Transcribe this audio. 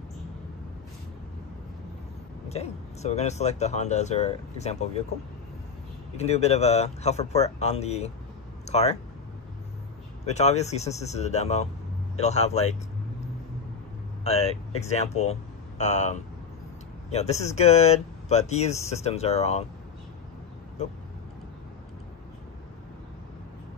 Okay, so we're going to select the Honda as our example vehicle. You can do a bit of a health report on the car, which obviously, since this is a demo, it'll have like an example. You know, this is good, but these systems are wrong. Oh.